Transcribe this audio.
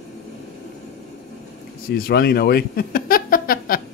She's running away.